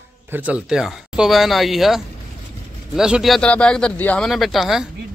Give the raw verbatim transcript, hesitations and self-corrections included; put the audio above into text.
फिर चलते हैं। तो बहन आ गई है, ले छुटिया तेरा बैग धर दिया हमने बेटा है।